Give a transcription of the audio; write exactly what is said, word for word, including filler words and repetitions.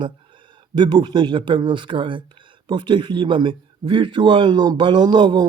Wybuchnąć na pełną skalę. Bo w tej chwili mamy wirtualną, balonową.